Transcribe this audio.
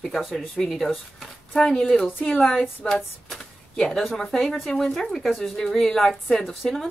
Because there's really those tiny little tea lights, but yeah, those are my favorites in winter because I just really like the scent of cinnamon.